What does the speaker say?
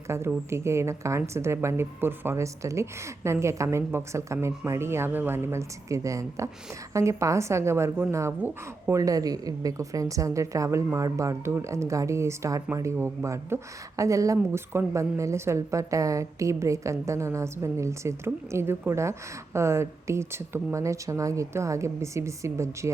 ಬೇಕಾದರೆ ಊಟಿಗೆ ಏನೋ ಕಾಣಿಸಿದ್ರೆ ಬಂಡೀಪುರ್ ಫಾರೆಸ್ಟಲ್ಲಿ ನನಗೆ ಕಮೆಂಟ್ ಬಾಕ್ಸಲ್ಲಿ ಕಮೆಂಟ್ ಮಾಡಿ ಯಾವ್ಯಾವ ಅನಿಮಲ್ ಸಿಕ್ಕಿದೆ ಅಂತ. ಹಾಗೆ ಪಾಸ್ ಆಗೋವರೆಗೂ ನಾವು ಹೋಲ್ಡರ್ ಇರಬೇಕು ಫ್ರೆಂಡ್ಸ್, ಅಂದರೆ ಟ್ರಾವೆಲ್ ಮಾಡಬಾರ್ದು, ಗಾಡಿ ಸ್ಟಾರ್ಟ್ ಮಾಡಿ ಹೋಗಬಾರ್ದು. ಅದೆಲ್ಲ ಮುಗಿಸ್ಕೊಂಡು ಬಂದಮೇಲೆ ಸ್ವಲ್ಪ ಟೀ ಬ್ರೇಕ್ ಅಂತ ನನ್ನ ಹಸ್ಬೆಂಡ್ ನಿಲ್ಲಿಸಿದ್ರು. ಇದು ಕೂಡ ಟೀ ತುಂಬಾ ಚೆನ್ನಾಗಿತ್ತು. ಹಾಗೆ ಬಿಸಿ ಬಿಸಿ ಬಜ್ಜಿ.